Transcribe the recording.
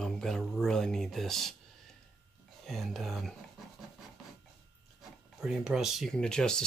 I'm gonna really need this. And pretty impressed. You can adjust the